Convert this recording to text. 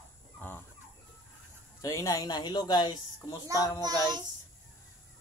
Ah. So ina, hello guys. Kumusta mo guys?